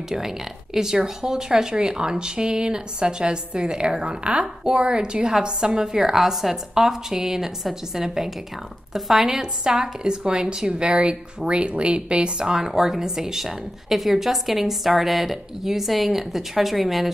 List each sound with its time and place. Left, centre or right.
0.7 s a woman's voice: centre
12.6 s a woman's voice: centre